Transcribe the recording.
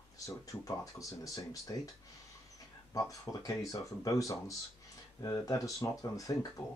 so two particles in the same state. But for the case of bosons, that is not unthinkable.